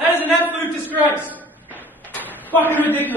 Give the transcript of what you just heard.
That is an absolute disgrace. Fucking ridiculous.